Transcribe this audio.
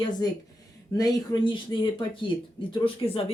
Язик. В неї хронічний гепатит і трошки.